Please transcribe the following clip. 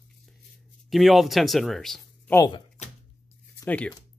Give me all the 10-cent rares. All of them. Thank you.